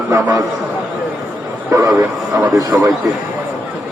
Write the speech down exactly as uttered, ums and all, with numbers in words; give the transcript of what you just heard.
নামাজ পড়াবেন আমাদের সবাইকে।